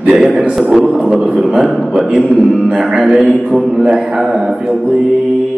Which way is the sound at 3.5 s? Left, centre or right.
Centre.